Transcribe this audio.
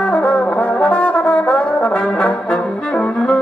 (no speech)